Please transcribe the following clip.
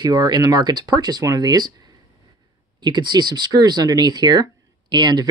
If you are in the market to purchase one of these, you can see some screws underneath here, and